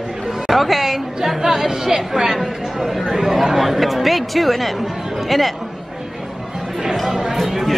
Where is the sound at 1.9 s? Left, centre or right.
Centre.